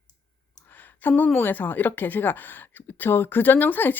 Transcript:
3분봉에서 이렇게 제가 저 그전 영상에.